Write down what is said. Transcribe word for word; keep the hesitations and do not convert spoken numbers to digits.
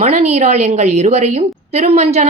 மணநீரால் எங்கள் இருவரையும் திருமஞ்சன.